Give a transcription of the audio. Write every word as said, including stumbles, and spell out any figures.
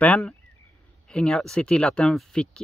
Hänga, se till att den fick.